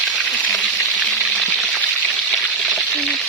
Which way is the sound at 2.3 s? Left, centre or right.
Centre.